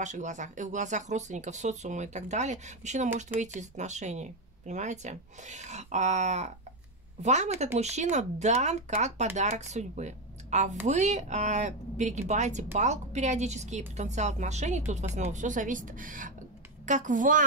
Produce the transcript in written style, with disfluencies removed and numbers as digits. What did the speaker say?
Ваших глазах и в глазах родственников, социума и так далее, мужчина может выйти из отношений, понимаете? Вам этот мужчина дан как подарок судьбы, а вы перегибаете палку периодически, и потенциал отношений тут в основном все зависит, как вам.